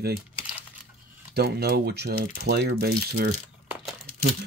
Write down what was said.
They don't know which player base they're.